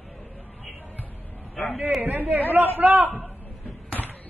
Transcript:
Randy, Randy, blok, blok.